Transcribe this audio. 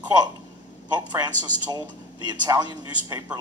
Quote, Pope Francis told the Italian newspaper